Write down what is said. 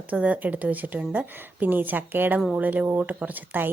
എടുത്തു വെച്ചിട്ടുണ്ട്. പിന്നെ ഈ ചക്കയുടെ മുകളിലോട്ട് കുറച്ച് തൈ.